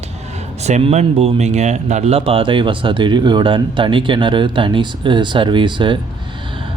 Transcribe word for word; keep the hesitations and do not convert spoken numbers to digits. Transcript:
செம்மண் பூமிங்க. நல்ல பாதை வசதியுடன் தனி கிணறு, தனி சர்வீஸு.